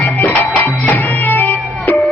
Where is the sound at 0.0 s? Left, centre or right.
Left.